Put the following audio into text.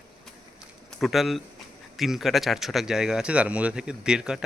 Total 3 কাঠা 4 ছটাক জায়গা আছে, তার মধ্যে থেকে 1.5 কাঠা।